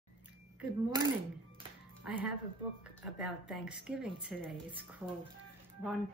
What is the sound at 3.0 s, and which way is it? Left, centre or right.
Speech, centre.